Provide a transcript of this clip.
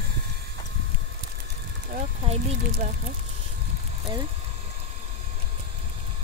Aro khai bi duibar khai.